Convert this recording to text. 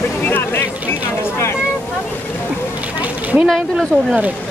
मी नाही तुला सोडणार आहे.